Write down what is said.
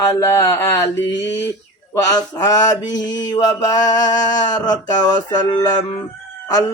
Ala alihi wa ashabihi wa baraka wa sallam.